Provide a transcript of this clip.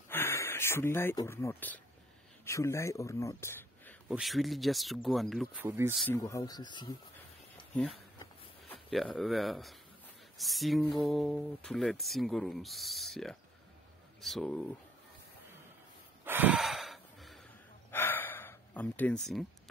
Should I or not? Should I or not? Or should we just go and look for these single houses here? Yeah, yeah, they are single to let, single rooms. Yeah. So I'm tensing.